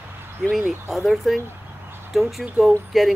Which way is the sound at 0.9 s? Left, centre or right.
Centre.